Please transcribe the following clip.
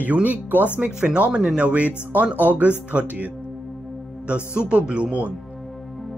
Unique cosmic phenomenon awaits on August 30th, the Super Blue Moon.